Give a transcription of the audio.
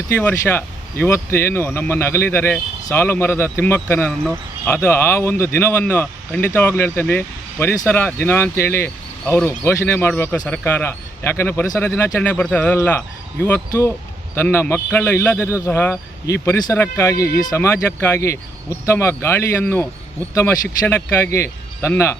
ಪ್ರತಿ ವರ್ಷ ಇವತ್ತು ಏನು ನಮ್ಮನ್ನು ಅಗಲಿದರೆ ಸಾಲು ಮರದ ತಿಮ್ಮಕ್ಕನನ್ನು, ಅದು ಆ ಒಂದು ದಿನವನ್ನು ಖಂಡಿತವಾಗ್ಲೂ ಹೇಳ್ತೇನೆ, ಪರಿಸರ ದಿನ ಅಂತೇಳಿ ಅವರು ಘೋಷಣೆ ಮಾಡಬೇಕು ಸರ್ಕಾರ. ಯಾಕಂದರೆ ಪರಿಸರ ದಿನಾಚರಣೆ ಬರ್ತದೆ ಅದಲ್ಲ, ಇವತ್ತು ತನ್ನ ಮಕ್ಕಳು ಇಲ್ಲದಿದ್ದರೂ ಸಹ ಈ ಪರಿಸರಕ್ಕಾಗಿ, ಈ ಸಮಾಜಕ್ಕಾಗಿ, ಉತ್ತಮ ಗಾಳಿಯನ್ನು, ಉತ್ತಮ ಶಿಕ್ಷಣಕ್ಕಾಗಿ ತನ್ನ.